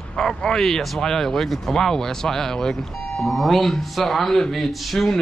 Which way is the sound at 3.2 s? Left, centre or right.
Centre.